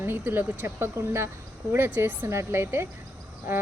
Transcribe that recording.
సన్నిహితులకు చెప్పకుండా కూడా చేస్తున్నట్లయితే.